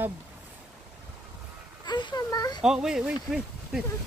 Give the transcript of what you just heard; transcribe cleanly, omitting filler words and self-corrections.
Oh, wait, wait, wait, wait.